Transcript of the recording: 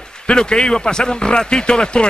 De lo que iba a pasar un ratito después.